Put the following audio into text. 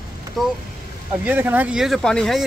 तो अब ये देखना है कि ये जो पानी है ये।